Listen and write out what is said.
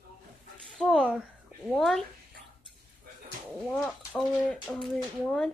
4, 1, 1, 1, 1.